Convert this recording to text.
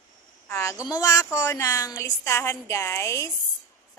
Gumawa ako ng listahan, guys.